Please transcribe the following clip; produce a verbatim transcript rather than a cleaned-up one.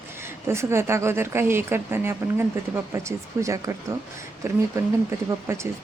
तर सगळ्यात अगोदर काही करताना आपण गणपती बाप्पाचीच पूजा करतो. तर मी पण गणपती बाप्पाचीच.